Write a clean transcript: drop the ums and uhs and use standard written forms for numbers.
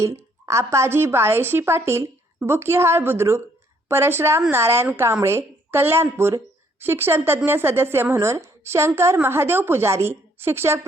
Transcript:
आपाजी बाळेशी पाटील, बुकिहाळ बुद्रुक, परशुराम नारायण कांबळे, कल्याणपूर. शिक्षणतज्ज्ञ सदस्य म्हणून शंकर महादेव पुजारी, शिक्षक.